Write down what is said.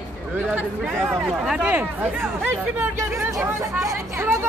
Öyrədilmiş adamlar. Nədir? Heç kim örgətmez. Sırada.